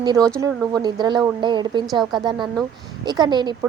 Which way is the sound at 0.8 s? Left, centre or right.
Centre.